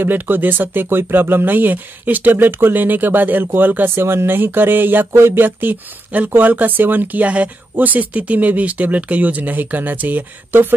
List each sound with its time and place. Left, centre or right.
0.0 s speech: right